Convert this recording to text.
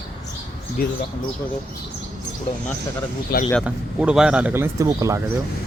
भिजत आपण लवकर जाऊ. पुढं नाश्ता करायला भूक लागली आता. कुठं बाहेर आलं का नुसती भूक लागत हो.